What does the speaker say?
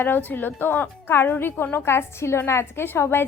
ছিল, তো কারোরই কোনো কাজ ছিল না আজকে, সবাই।